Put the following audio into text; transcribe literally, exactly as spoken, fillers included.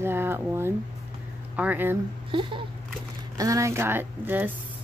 That one. R M. And then I got this.